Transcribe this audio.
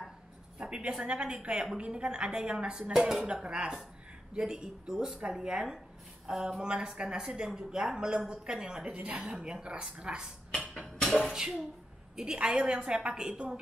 Tapi biasanya kan di kayak begini kan ada yang nasi-nasi yang sudah keras. Jadi itu sekalian memanaskan nasi dan juga melembutkan yang ada di dalam yang keras-keras. Jadi air yang saya pakai itu mungkin.